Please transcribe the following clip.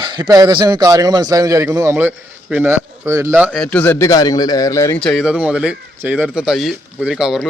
ഇപ്പോൾ ഏകദേശം കാര്യങ്ങൾ മനസ്സിലായെന്ന് വിചാരിക്കുന്നു. നമ്മൾ പിന്നെ എല്ലാ A to Z കാര്യങ്ങളിൽ എയർ ലെയറിങ് ചെയ്തത് മുതൽ ചെയ്തെടുത്ത തൈ പുതിയ കവറിൽ.